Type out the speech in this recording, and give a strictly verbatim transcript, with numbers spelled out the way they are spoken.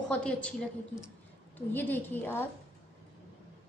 बहुत ही अच्छी लगेगी। तो ये देखिए आप।